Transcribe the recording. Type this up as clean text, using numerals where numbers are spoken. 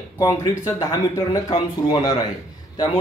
कॉन्क्रीटचं 10 मीटरनं काम सुरू होणार आहे. त्यामुळे.